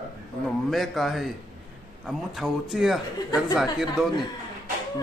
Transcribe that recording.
An awm mek a hei a mu tho chiah kan zai tir dawn ni.